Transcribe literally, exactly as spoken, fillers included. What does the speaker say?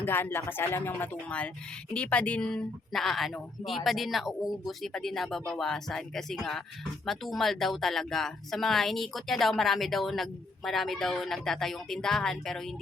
Gaan lang kasi alam niyang matumal. Hindi pa din naaano, hindi pa din nauubos, hindi pa din nababawasan kasi nga matumal daw talaga. Sa mga inikot niya daw, marami daw nag marami daw nagtatayong tindahan pero hindi.